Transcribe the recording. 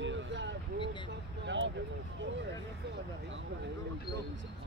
Was that World Cup winning scorer? He's all right.